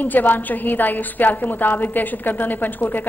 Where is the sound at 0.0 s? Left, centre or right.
Left.